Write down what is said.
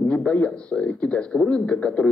Не бояться китайского рынка, который